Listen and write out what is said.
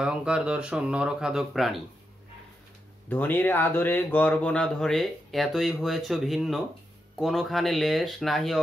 ভয়ঙ্কর দর্শন নরখাদক প্রাণী। ধনীর আদরে গর্ব না ধরে এতই হয়েছ ভিন্ন, কোনোখানে লেশ নাহি।